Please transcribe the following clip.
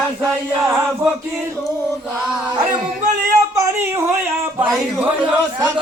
যাইয়া ফকির, আরে মুঙ্গলিয়া পানি হইয়া বাহির হইল।